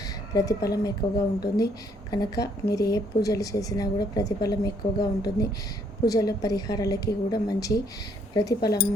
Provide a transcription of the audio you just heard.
ప్రతిఫలం ఎక్కువగా ఉంటుంది. కనుక మీరు ఏ పూజలు చేసినా కూడా ప్రతిఫలం ఎక్కువగా ఉంటుంది. పూజల పరిహారాలకి కూడా మంచి ప్రతిఫలం.